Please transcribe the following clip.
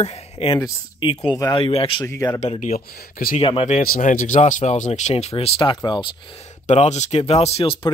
And it's equal value. Actually, he got a better deal because he got my Vance and Hines exhaust valves in exchange for his stock valves. But I'll just get valve seals put